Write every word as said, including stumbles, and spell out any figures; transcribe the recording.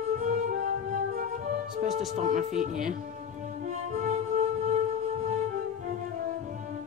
I'm supposed to stomp my feet here.